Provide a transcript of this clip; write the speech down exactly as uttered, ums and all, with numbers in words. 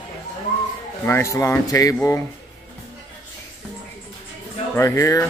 Nice long table right here.